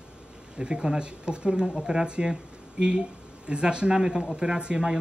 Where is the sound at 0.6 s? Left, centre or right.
Right.